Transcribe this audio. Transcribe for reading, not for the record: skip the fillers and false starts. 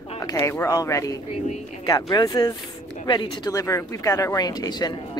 Okay, we're all ready. We've got roses ready to deliver. We've got our orientation.